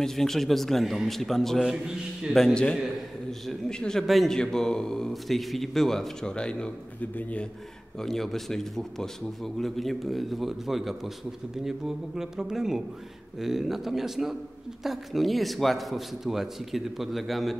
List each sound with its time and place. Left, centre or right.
0.0 s a man's voice: centre
1.6 s speech: centre
2.3 s a man's voice: centre
7.0 s a man's voice: left
8.0 s a man's voice: centre